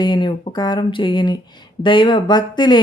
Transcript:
చేయని, ఉపకారం చేయని, దైవ భక్తి.